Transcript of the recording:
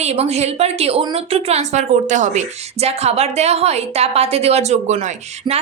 এবং হেল্পারকে অন্যত্র ট্রান্সফার করতে হবে। যা খাবার দেওয়া হয় তা পাতে দেওয়ার যোগ্য নয়। না।